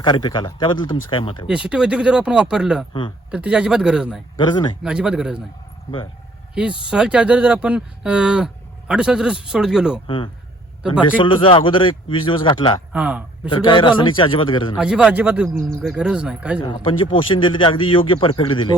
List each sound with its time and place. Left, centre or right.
0.0 s a man's voice: centre
1.5 s speech: centre
4.4 s a man's voice: centre
4.8 s speech: centre
6.5 s speech: centre
11.2 s speech: centre
12.9 s a man's voice: centre
13.5 s a man's voice: centre
14.8 s speech: centre
17.2 s speech: centre